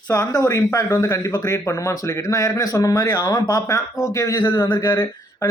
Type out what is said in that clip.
So அந்த ஒரு impact வந்து கண்டிப்பாக கிரியேட் பண்ணுமான்னு சொல்லிக்கிட்டு நான் ஏற்கனவே சொன்ன மாதிரி அவன் பார்ப்பேன், ஓகே விஜய் சேதுபதி வந்திருக்காரு.